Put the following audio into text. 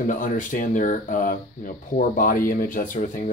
Them to understand their poor body image, that sort of thing.